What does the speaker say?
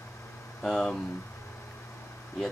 Yeah,